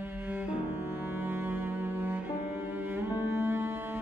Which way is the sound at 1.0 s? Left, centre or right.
Right.